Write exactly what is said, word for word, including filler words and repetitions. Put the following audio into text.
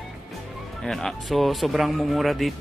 Ayan, ah, so sobrang mumura dito.